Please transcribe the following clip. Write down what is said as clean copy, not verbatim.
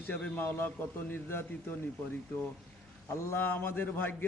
হিসাবে মাওলা কত নির্যাতিত নিপীড়িত। আল্লাহ আমাদের ভাগ্যে।